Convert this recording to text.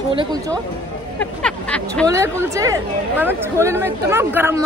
छोले कुलचे, मतलब छोले में इतना गरम।